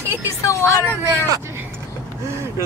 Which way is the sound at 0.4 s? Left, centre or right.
Left.